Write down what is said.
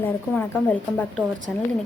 எல்லாருக்கும் வணக்கம். Welcome back to our channel. இன்றைக்கி